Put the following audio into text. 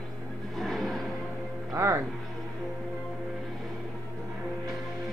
Arg.